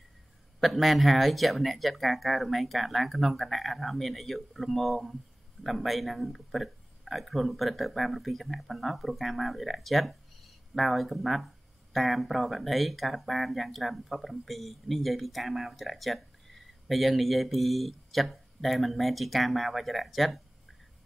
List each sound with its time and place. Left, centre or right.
0.6 s speech: centre